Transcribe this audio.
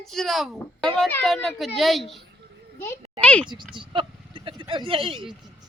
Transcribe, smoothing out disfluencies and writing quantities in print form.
Sriram. Jai.